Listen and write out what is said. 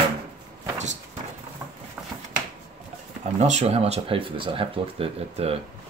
Just, I'm not sure how much I paid for this. I have to look at the.